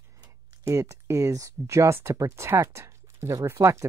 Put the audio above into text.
It is just to protect the reflective.